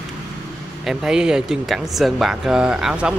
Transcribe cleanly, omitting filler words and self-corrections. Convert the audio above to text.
Em thấy chân cẳng sơn bạc áo sống.